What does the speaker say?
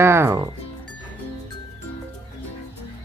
9